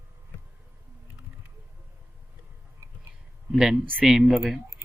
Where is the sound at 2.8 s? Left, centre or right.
Right.